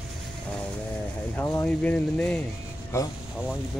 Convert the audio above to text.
Oh man, and how long you been in the Navy? Huh? How long you been?